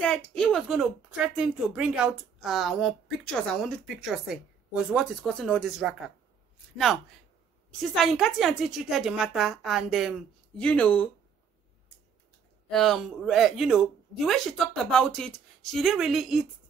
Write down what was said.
Said he was going to threaten to bring out àwọn pictures, I wanted pictures, was what is causing all this racket. Now, Sister Yinka TNT treated the matter and the way she talked about it, she didn't really eat.